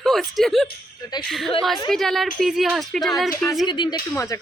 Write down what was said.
Hostel, ওটাই শুরু হয়ে হসপিটাল আর পিজি, হসপিটাল আর পিজি। আজকের দিনটা একটু মজা।